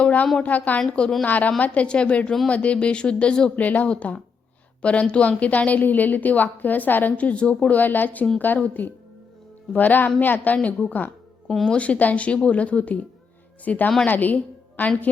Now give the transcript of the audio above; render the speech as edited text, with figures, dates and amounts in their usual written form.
एवढा मोठा कांड करून आरामात त्याच्या बेडरूममध्ये बेशुद्ध झोपलेला होता. परंतु अंकिताने लिहिलेली ती वाक्य सारंगची झोप उडवायला चिंकार होती. बरं, आम्ही आता निघू का? कुमू सीतांशी बोलत होती. सीता म्हणाली, आणखी.